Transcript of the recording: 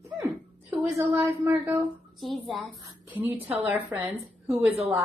Who is alive, Margot? Jesus. Can you tell our friends who is alive?